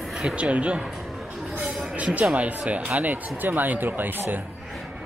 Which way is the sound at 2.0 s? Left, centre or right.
Right.